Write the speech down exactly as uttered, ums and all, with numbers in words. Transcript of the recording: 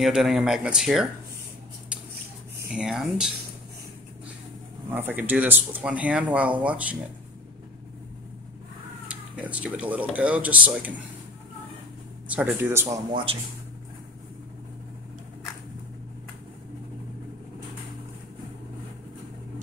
Neodymium magnets here, and I don't know if I can do this with one hand while watching it. Yeah, let's give it a little go just so I can. It's hard to do this while I'm watching.